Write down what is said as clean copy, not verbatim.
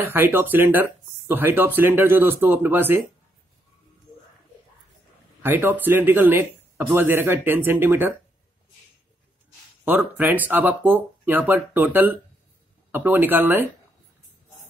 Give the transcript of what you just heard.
Height of cylinder, तो height of cylinder जो दोस्तों अपने पास है, height of cylindrical नेक अपने पास दे रखा है 10 सेंटीमीटर। और फ्रेंड्स अब आपको यहाँ पर टोटल अपने को निकालना है।